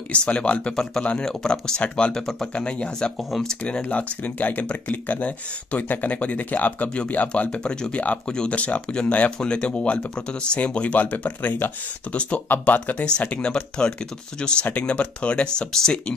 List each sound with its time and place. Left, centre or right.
0.1 s speech: left
3.2 s speech: centre
3.8 s speech: left
7.7 s speech: centre